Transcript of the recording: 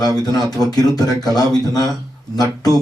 ಕಲಾವಿದನ ಅಥವಾ ಕಿರುತೆರೆ ಕಲಾವಿದನ ನಟ್ಟು.